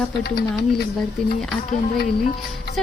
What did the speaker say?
ಪಟ್ಟು ನಾನು ಇಲ್ಲಿಗೆ ಬರ್ತೀನಿ. ಯಾಕೆ ಅಂದರೆ ಇಲ್ಲಿ.